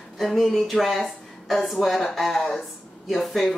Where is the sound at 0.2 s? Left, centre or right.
Centre.